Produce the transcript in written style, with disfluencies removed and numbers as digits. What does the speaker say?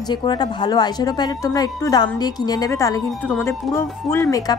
যে কোনো একটা ভালো আইশ্যাডো প্যালেট তোমরা একটু দাম দিয়ে কিনে নেবে, তাহলে কিন্তু তোমাদের পুরো ফুল মেকআপ।